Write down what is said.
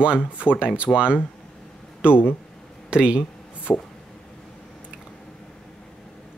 1 4 times. 1 2 3 4.